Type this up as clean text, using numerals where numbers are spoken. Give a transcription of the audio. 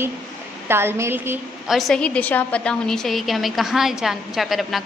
तालमेल की और सही दिशा पता होनी चाहिए कि हमें कहाँ जाकर अपना।